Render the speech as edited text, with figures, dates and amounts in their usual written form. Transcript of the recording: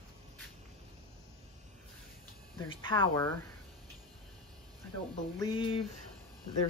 There's power. I don't believe there's